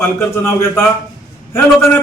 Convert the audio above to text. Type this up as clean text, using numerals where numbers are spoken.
पालकरचं नाव घेता. ह्या लोकांना.